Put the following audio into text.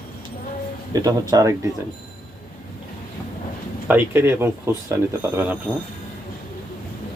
এটা হচ্ছে আরেক ডিজাইন। পাইকারি এবং খুচরা নিতে পারবেন আপনারা।